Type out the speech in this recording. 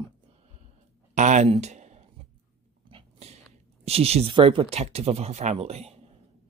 And she's very protective of her family.